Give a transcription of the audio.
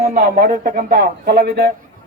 ಮಾಡಿರ್ತಕ್ಕಂಥ ಕಲಾವಿದೆ.